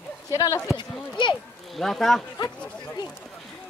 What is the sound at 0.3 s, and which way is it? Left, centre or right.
Speech, left.